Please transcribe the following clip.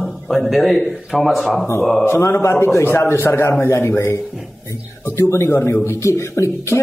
धेरै ठाउँमा छ। समानुपातिकको हिसाबले सरकारमा जाने भए त्यो पनि गर्ने हो कि के? अनि के?